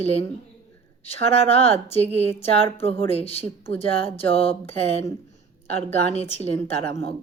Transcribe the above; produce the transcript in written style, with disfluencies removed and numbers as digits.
সারা রাত জেগে চার প্রহরে শিবপূজা, জপ, ধ্যান আর গানে ছিলেন তারা মগ্ন।